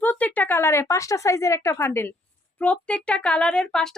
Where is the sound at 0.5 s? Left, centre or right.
Left.